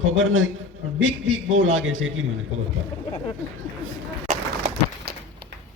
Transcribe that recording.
ખબર નથી, પણ બીક બીક બહુ લાગે છે એટલી મને ખબર પડે.